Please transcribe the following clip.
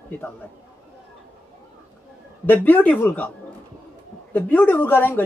Hítalla. The beautiful girl. The beautiful girl en